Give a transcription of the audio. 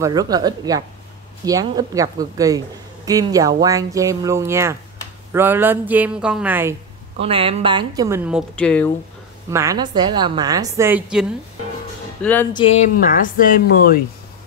Và rất là ít gặp, dáng ít gặp cực kỳ. Kim và quang cho em luôn nha. Rồi lên cho em con này. Con này em bán cho mình 1 triệu. Mã nó sẽ là mã C9. Lên cho em mã C10.